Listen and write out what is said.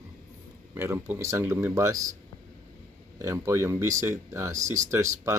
Meron pong isang lumibas. Ayan po yung Visit Sisters.